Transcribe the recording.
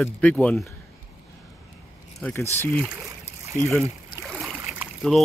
A big one. I can see even the little